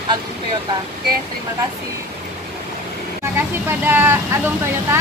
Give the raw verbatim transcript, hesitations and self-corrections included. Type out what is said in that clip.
Agung Toyota. Oke, terima kasih. Terima kasih pada Agung Toyota.